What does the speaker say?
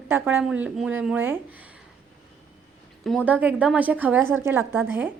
टाकल्यामुळे मोदक एकदम असे खव्यासारखे लागतात हे.